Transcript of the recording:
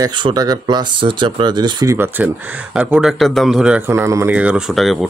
100 টাকার প্লাস হচ্ছে আপনারা জিনিস ফ্রি পাচ্ছেন। আর প্রোডাক্টের দাম ধরে এখন আনুমানিক 1100 টাকায়।